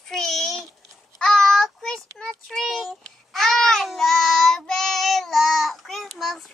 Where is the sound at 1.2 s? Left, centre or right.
Centre.